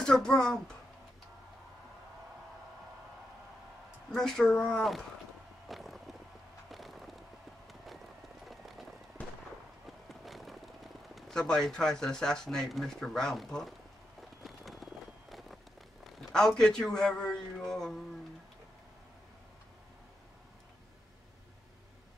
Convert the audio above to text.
Mr. Rump! Mr. Rump! Somebody tries to assassinate Mr. Rump. I'll get you whoever you are.